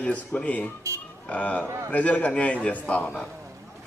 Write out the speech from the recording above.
చేసుకుని ప్రజలకు అన్యాయం చేస్తా ఉన్నారు.